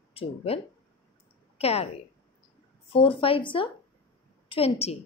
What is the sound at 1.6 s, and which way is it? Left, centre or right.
Speech, left.